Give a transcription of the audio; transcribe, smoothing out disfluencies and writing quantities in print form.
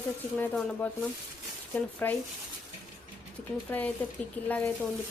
Chicken అయితే వండబోతున్నాం. Chicken fry అయితే pickle లాగా అయితే వండుతున్నాం.